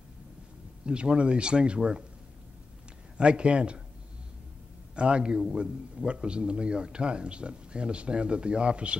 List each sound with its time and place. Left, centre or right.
0.8 s a man's voice: right
3.2 s a man's voice: right
4.9 s a man's voice: right